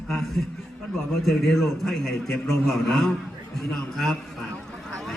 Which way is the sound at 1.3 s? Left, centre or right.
Centre.